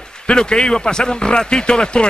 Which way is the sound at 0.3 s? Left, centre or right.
Left.